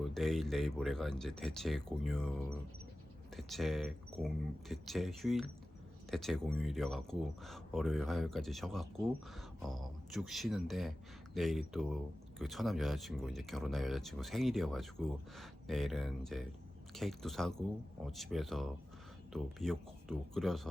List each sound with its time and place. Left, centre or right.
0.0 s speech: centre